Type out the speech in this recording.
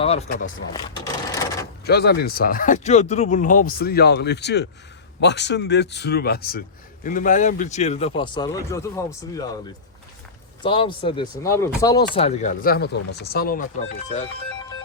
Ağarov qadasını aldı. Gözəl insan. Götürüb bunun hamısını yağlayıb ki, maşın deyir çürüməsin. İndi müəyyən bir yerində paslar var, götürüb hamısını yağlayıb. Canım sizə desin, nə bilim, salon səliqəli, zəhmət olmasa, salon ətrafını çək.